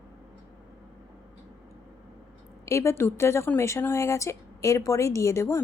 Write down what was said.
এইবার দুধটা যখন মেশানো হয়ে গেছে, এরপরেই দিয়ে দেবো।